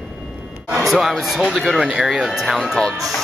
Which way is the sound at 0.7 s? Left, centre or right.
Centre.